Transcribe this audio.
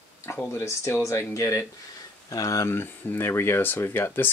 Hold it as still as I can get it. And there we go. So we've got this